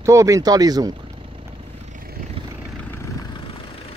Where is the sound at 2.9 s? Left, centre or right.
Centre.